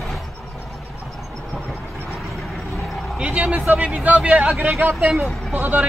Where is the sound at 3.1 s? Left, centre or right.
Centre.